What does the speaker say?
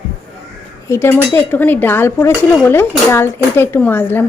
এইটার মধ্যে একটুখানি ডাল পড়েছিল বলে ডাল এটা একটু মাজলাম।